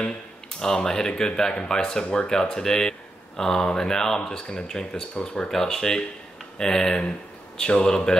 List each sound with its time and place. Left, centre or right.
0.6 s speech: centre
5.5 s speech: centre